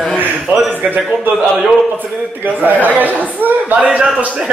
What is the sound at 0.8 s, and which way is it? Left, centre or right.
Speech, right.